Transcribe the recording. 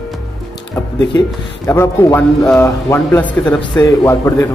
अब देखिए यहाँ पर आपको वन प्लस की तरफ से वॉलपेपर देखने।